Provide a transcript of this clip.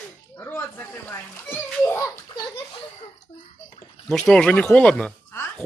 Рот закрываем. Ну что, уже не холодно? А?